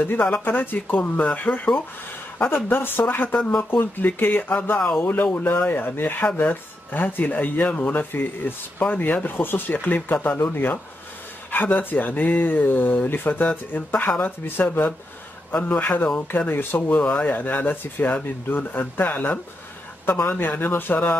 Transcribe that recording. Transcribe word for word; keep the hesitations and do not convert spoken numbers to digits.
جديد على قناتكم حوحو. هذا الدرس صراحة ما كنت لكي أضعه لولا يعني حدث هذه الأيام هنا في إسبانيا، بالخصوص في إقليم كاتالونيا، حدث يعني لفتاة انتحرت بسبب أنه أحدهم كان يصورها يعني على هاتفها من دون أن تعلم. طبعا يعني نشر.